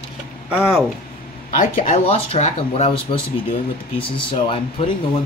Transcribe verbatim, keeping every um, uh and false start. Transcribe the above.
Ow! I, ca-, I lost track on what I was supposed to be doing with the pieces, so I'm putting the one